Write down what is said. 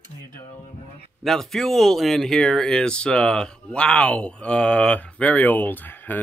Now the fuel in here is, wow, very old.